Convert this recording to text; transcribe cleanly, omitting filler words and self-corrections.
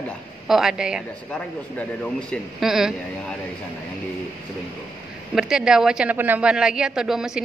Ada. Oh, ada ya. Ada. Sekarang juga sudah ada dua mesin ya, yang ada di sana, yang di Sebengkok. Berarti ada wacana penambahan lagi atau dua mesin